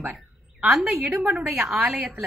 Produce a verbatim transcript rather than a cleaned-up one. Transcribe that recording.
அந்த இடும்பனுடைய ஆலயத்துல.